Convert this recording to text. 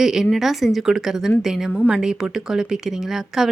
என்னடா செஞ்சு கொடுக்கறதுன்னு தினமும் மண்டையை போட்டு குழப்பிக்கிறீங்களா?